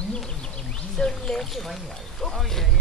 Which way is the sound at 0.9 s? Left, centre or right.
Centre.